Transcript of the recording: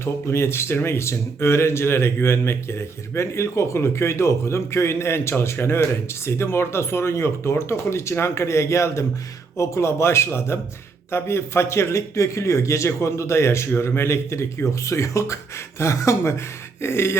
Toplum yetiştirmek için öğrencilere güvenmek gerekir. Ben ilkokulu köyde okudum. Köyün en çalışkan öğrencisiydim. Orada sorun yoktu. Ortaokul için Ankara'ya geldim. Okula başladım. Tabii fakirlik dökülüyor. Gecekonduda yaşıyorum. Elektrik yok, su yok. Tamam mı?